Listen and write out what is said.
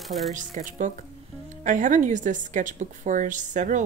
Sketchbook. I haven't used this sketchbook for several